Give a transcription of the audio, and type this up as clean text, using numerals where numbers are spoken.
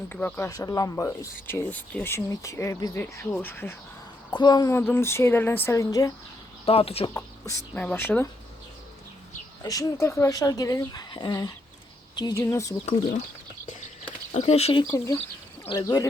Gibi arkadaşlar lamba ısıtıyor. Şimdi biz de şu kullanmadığımız şeylerden serince daha da çok ısıtmaya başladı. Şimdi arkadaşlar gelelim civciv nasıl bakıldığına. Arkadaşlar ilk önce böyle.